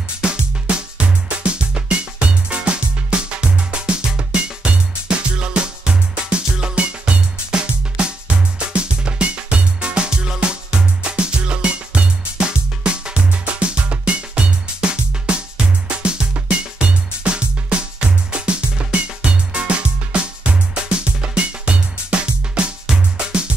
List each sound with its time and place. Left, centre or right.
0.2 s music: right